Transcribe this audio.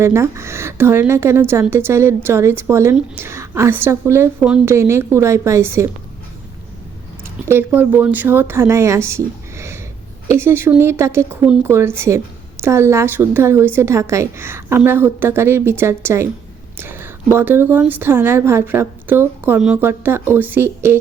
না। ধরে না কেন জানতে চাইলে জরেজ বলেন, আশরাফুলের ফোন ড্রেনে কুড়ায় পাইছে। এরপর বোনসহ থানায় আসি। এসে শুনি তাকে খুন করেছে। তার লাশ উদ্ধার হয়েছে ঢাকায়। আমরা হত্যাকারীর বিচার চাই। বদরগঞ্জ থানার ভারপ্রাপ্ত কর্মকর্তা ওসি এ.